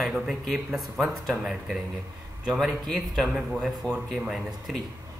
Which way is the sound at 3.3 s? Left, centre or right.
Centre.